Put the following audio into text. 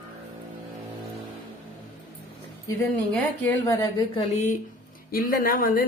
இதை நீங்கள் கேழ்வரகு களி இல்லைன்னா வந்து